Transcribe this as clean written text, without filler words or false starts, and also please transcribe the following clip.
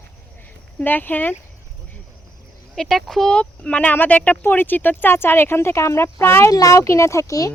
দেখেন, এটা খুব মানে আমাদের একটা পরিচিত চাচার, এখান থেকে আমরা প্রায় লাউ কিনে থাকি।